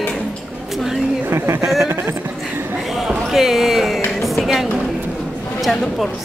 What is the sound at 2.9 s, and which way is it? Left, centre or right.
Speech, centre.